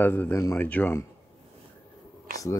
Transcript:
Rather than my drum. So